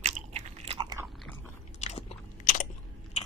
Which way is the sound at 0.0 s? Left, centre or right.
Right.